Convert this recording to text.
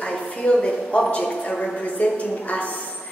I feel that objects are representing us.